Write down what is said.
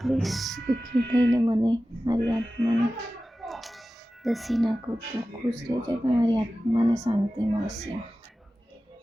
Please દુઃખી થઈને મને મારી આત્માને દસી ના કરતો. ખુશ રહેજે, તમારી આત્માને શાંતિ મળશે.